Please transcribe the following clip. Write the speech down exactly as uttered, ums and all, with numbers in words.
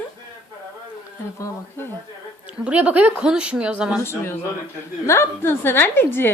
Telefona bakıyor ya. Buraya bakıyor ve konuşmuyor o zaman. Konuşmuyor o zaman. Ne yaptın sen anneciğim?